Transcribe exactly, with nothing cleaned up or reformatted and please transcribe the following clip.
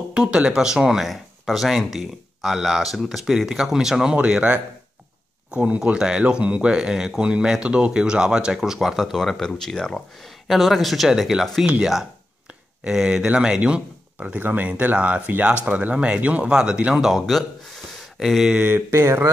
Tutte le persone presenti alla seduta spiritica cominciano a morire con un coltello, comunque eh, con il metodo che usava Jack lo Squartatore per ucciderlo. E allora che succede? Che la figlia eh, della medium, praticamente la figliastra della medium, va da Dylan Dog eh, per